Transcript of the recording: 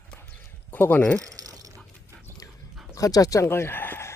커가네. 가자, 짱가야.